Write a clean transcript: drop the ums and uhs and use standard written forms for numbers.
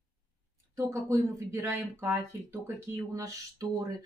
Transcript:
То, какой мы выбираем кафель, то, какие у нас шторы.